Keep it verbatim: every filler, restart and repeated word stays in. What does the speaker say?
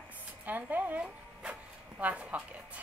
And then last pocket.